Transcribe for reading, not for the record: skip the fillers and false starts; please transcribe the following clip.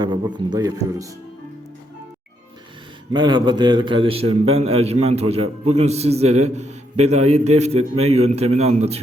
Bakımı da yapıyoruz. Merhaba değerli kardeşlerim, ben Ercüment Hoca. Bugün sizlere belayı defnetme yöntemini anlatıyorum.